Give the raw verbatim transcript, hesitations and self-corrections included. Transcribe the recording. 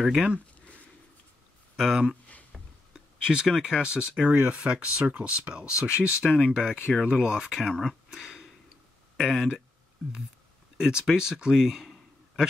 Again. Um, she's gonna cast this area effect circle spell. So she's standing back here a little off camera. And it's basically, actually,